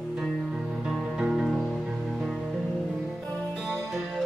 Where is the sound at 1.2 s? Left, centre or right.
Centre.